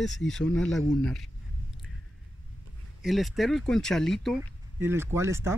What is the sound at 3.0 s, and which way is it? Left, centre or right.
Speech, centre.